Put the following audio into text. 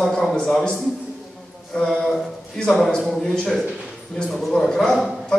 Kao nezavisni. Izabrani smo u vijeće mjesnog odbora grad.